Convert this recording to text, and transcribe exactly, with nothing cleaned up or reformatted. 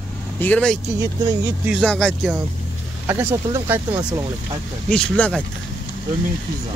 Yigirma ikki yetti ming yetti yuzdan qaytgan. Aka, sotildimi, qaytdimi? Assalomu alaykum. Qaytdi. Nechi puldan qaytdi? O'n ming ikki yuzdan.